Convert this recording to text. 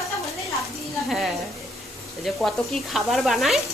হ্যাঁ, এই যে কত কি খাবার বানায়।